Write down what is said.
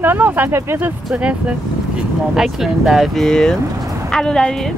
Non, non, ça me fait plaisir si tu restes là. Mon best friend David. Allô David.